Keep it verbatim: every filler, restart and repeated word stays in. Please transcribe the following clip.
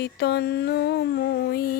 চৈতন্যময়ী।